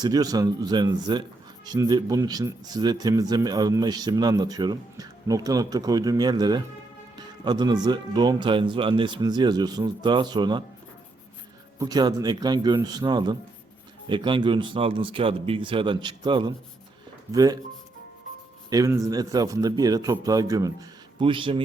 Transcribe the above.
Hissediyorsanız üzerinize, şimdi bunun için size temizleme arınma işlemini anlatıyorum. Nokta nokta koyduğum yerlere adınızı, doğum tarihinizi ve anne isminizi yazıyorsunuz. Daha sonra bu kağıdın ekran görüntüsünü alın. Ekran görüntüsünü aldığınız kağıdı bilgisayardan çıktı alın ve evinizin etrafında bir yere toprağa gömün. Bu işlemi